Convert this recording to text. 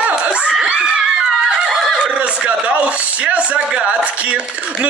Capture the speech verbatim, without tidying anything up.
Разгадал все загадки. Но